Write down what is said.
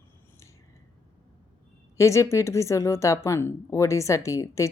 हे जे पीठ भिजवलं होतं आपण वडीसाठी ते.